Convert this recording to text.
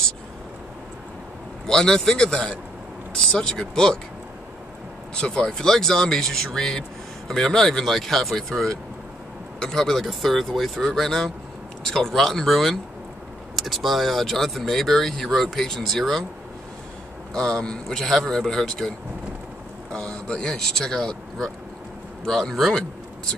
Why didn't I think of that? It's such a good book so far. If you like zombies, you should read. I mean, I'm not even like halfway through it. I'm probably like a third of the way through it right now. It's called Rotten Ruin. It's by Jonathan Maberry. He wrote Patient Zero, which I haven't read, but I heard it's good. But yeah, you should check out Rotten Ruin. It's a